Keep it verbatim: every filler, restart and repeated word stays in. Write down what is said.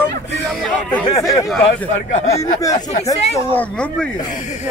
Biri ben so comes along, number, you know.